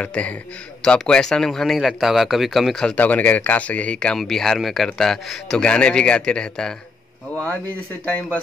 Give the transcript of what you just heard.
करते हैं तो आपको ऐसा नहीं वहाँ नहीं लगता होगा, कभी कमी खलता होगा ना कि काश यही काम बिहार में करता तो गाने भी गाते रहता। वहाँ भी जैसे टाइम पास।